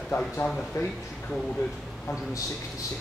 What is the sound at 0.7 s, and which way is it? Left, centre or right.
Speech, left.